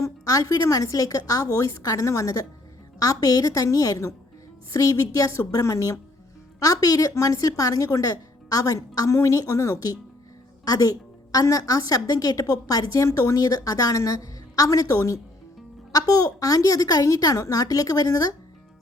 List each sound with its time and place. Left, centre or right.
0.0 s speech: left
6.6 s speech: left
10.7 s a woman's voice: left
15.9 s speech: left